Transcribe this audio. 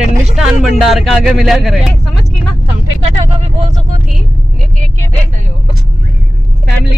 मिष्ठान भंडार का आगे मिला करे। समझ गई ना? हम ठेका ठाका भी बोल सको थी, ये के के रहे हो। फैमिली।